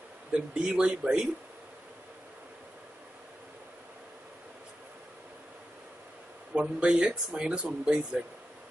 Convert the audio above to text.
Then dy by 1 by x minus 1 by z.